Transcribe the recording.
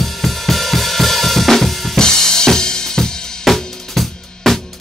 (no speech)